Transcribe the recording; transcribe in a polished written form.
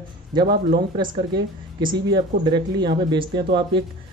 जब आप long press करके किसी भी ऐप को डायरेक्टली यहाँ पे भेजते हैं तो आप एक